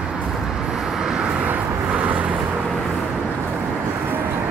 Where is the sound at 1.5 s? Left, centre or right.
Right.